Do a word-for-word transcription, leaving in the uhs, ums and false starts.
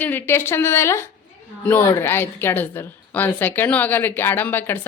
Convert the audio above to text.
Taste ಚಂದದ ಇಲ್ಲ ನೋಡ್ರಿ. ಆಯ್ತು, ಕೆಡಸ್ದ್ರ ಒಂದು ಸೆಕೆಂಡು ಆಗಲ್ಲ ಆಡಂಬ ಕೆಡ್ಸ.